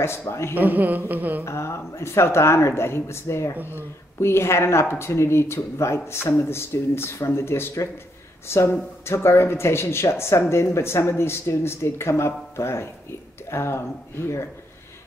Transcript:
By him and felt honored that he was there. We had an opportunity to invite some of the students from the district. Some took our invitation, some didn't, but some of these students did come up here.